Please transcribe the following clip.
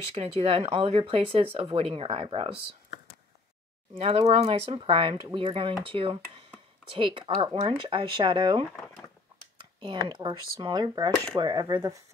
Just going to do that in all of your places, avoiding your eyebrows. Now that we're all nice and primed, we are going to take our orange eyeshadow and our smaller brush wherever the